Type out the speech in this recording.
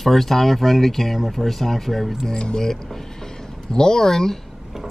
First time in front of the camera, first time for everything. But Lauren